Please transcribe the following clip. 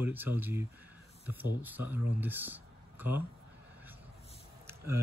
It tells you the faults that are on this car.